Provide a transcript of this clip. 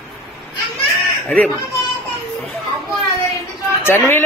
అదే చన్వీలు.